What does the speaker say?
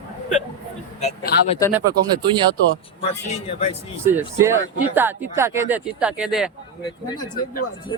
હા ભાઈ, તને પણ કોંગ્રેસ, તું હતો. ચીતા ચીતા કહી દે, ચીતા કહી દે.